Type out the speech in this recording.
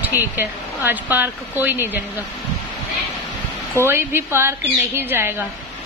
ठीक है, आज पार्क कोई नहीं जाएगा, कोई भी पार्क नहीं जाएगा।